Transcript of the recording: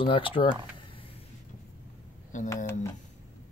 An extra, and then.